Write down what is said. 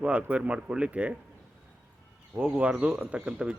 Acquire ಮಾಡಿಕೊಳ್ಳಿಕ್ಕೆ ಹೋಗಬಾರ್ದು ಅಂತಕ್ಕಂಥ.